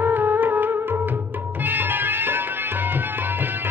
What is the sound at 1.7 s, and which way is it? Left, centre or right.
Music, right.